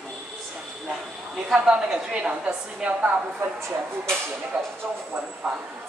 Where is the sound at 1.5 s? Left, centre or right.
Centre.